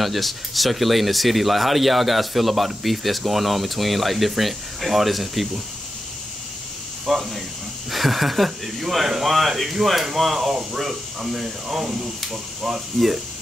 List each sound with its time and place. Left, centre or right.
0.0 s speech: centre
7.1 s speech: centre